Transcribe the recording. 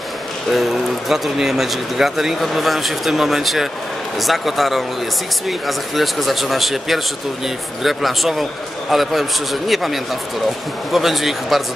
Dwa turnieje Magic the Gathering odbywają się w tym momencie. Za kotarą jest X-Wing, a za chwileczkę zaczyna się pierwszy turniej w grę planszową, ale powiem szczerze, nie pamiętam w którą, bo będzie ich bardzo